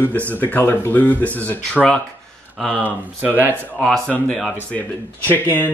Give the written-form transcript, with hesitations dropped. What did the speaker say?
This is the color blue. This is a truck. So that's awesome. They obviously have the chicken.